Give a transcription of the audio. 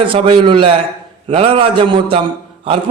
சபையில் உள்ள நடராஜ மூர்த்தம்.